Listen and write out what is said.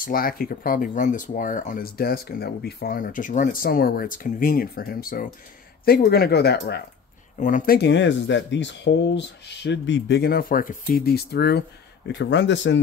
Slack, he could probably run this wire on his desk and that would be fine, or just run it somewhere where it's convenient for him. So I think we're going to go that route. And what I'm thinking is that these holes should be big enough where I could feed these through. We could run this in.